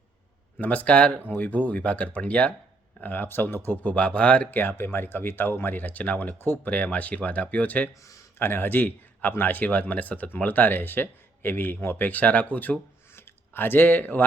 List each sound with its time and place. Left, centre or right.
0.6 s speech: left
3.8 s speech: left
4.6 s speech: left
8.4 s a man's voice: left